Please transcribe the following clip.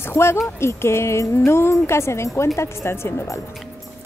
Juego y que nunca se den cuenta que están siendo evaluados.